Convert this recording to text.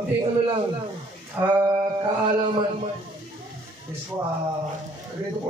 Ano lang, kaalaman. Yes po, ganito po.